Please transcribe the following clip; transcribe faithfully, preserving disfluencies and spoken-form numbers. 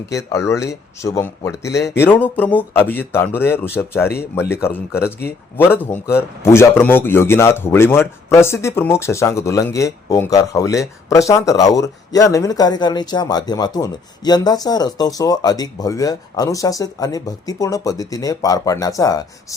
संकेत अळ्ळोळी, शुभम वडतिले, मिरवणूक प्रमुख अभिजित तांडुरे, ऋषभ चारी, मल्लिकार्जुन करजगी, वरद होमकर, पूजा प्रमुख योगीनाथ हुबळीमठ, प्रसिद्धी प्रमुख शशांक दुलंगे, ओंकार हवले, प्रशांत राऊर या नवीन कार्यकारिणीच्या माध्यमातून यंदाचा रथोत्सव अधिक भव्य, अनुशासित आणि भक्तिपूर्ण पद्धतीने पार पाडण्याचा.